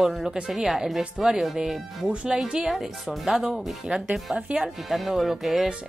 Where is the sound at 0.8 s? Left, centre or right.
Centre.